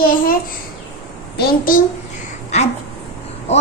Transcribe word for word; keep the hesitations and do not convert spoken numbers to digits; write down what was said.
ये है पेंटिंग।